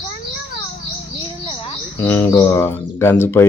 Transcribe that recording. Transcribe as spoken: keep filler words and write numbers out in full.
ఇంకో గంజు పొయ్యి.